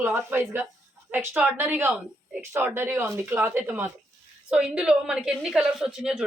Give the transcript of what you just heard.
Cloth వైజ్గా extra ఆర్డినరీగా ఉంది, extra ఆర్డినరీగా ఉంది క్లాత్ అయితే మాత్రం. సో ఇందులో మనకి ఎన్ని కలర్స్ వచ్చినాయో చూడండి.